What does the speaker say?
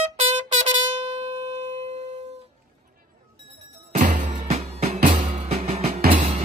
(no speech)